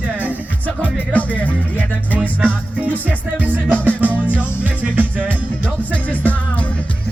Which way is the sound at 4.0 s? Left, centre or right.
Right.